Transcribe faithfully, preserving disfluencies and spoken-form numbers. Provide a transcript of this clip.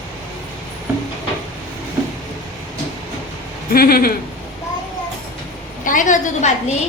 काय करतो तू बादली?